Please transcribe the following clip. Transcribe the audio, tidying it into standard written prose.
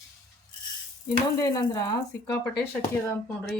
ಇನ್ನೊಂದೇನಂದ್ರ ಸಿಕ್ಕಾಪಟ್ಟೆ ಶೆಕೆ ಅದ ಅಂತ ನೋಡ್ರಿ.